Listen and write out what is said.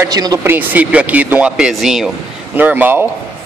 Partindo do princípio aqui de um APzinho normal.